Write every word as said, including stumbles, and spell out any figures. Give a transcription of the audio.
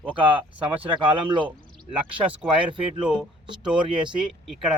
ఒక సంవత్సర కాలంలో లక్ష స్క్వేర్ ఫీట్లు స్టోర్ చేసి ఇక్కడ.